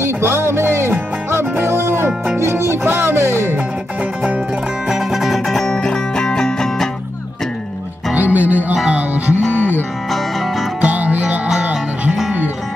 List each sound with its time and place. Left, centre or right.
0.0 s music: right
4.8 s music: centre
8.1 s music: right
9.6 s music: left
10.1 s music: centre
10.8 s music: right